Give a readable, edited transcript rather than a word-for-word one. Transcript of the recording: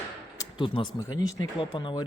Тут у нас механічний клапан аварійний.